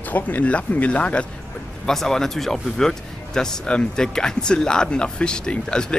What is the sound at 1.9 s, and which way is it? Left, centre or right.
Speech, centre.